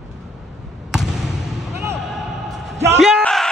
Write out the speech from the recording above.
Yeah!